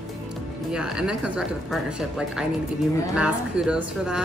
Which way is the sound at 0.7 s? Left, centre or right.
Centre.